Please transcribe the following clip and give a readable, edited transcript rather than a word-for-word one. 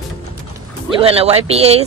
You want a YPA?